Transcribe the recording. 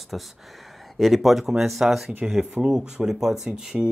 Ele pode começar a sentir refluxo, ele pode sentir